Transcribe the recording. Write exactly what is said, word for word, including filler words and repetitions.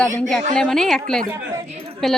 అది ఇంకా ఎక్కలేమని ఎక్కలేదు. పిల్లలు.